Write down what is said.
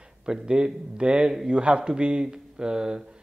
But there you have to be.